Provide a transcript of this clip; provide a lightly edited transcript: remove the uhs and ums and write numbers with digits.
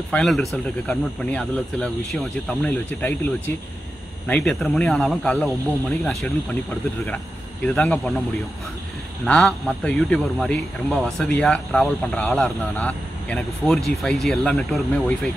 Final ரிசல்ட்டுக்கு convert பண்ணி அதில் சில விஷயம் வச்சு, தம்ப்நெயில் வச்சு, டைட்டில் வச்சு, நைட்டு எத்தனை மணி ஆனாலும் காலைல 9 மணிக்கு நான் ஷெட்யூல் பண்ணி படுத்துட்டு இருக்கிறேன். இது தாங்க பண்ண முடியும். நான் மற்ற யூடியூபர் மாதிரி ரொம்ப வசதியாக ட்ராவல் பண்ணுற ஆளாக இருந்ததுன்னா எனக்கு 4G 5G எல்லா நெட்ஒர்க்குமே ஒய்ஃபை.